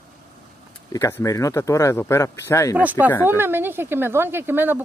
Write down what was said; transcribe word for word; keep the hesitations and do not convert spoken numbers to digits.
Η καθημερινότητα τώρα εδώ πέρα ποια είναι, Προσπαθούμε με νύχια και με δόντια και με ένα.